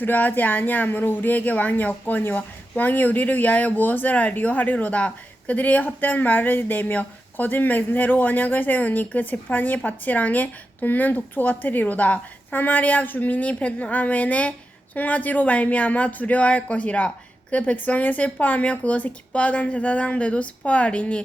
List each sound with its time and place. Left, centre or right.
0.0 s speech: left